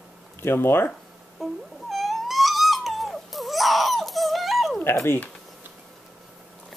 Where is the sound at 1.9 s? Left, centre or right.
Centre.